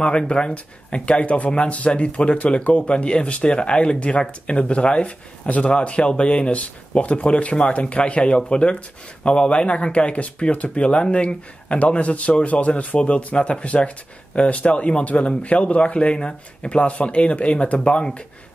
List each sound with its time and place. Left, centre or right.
0.3 s speech: centre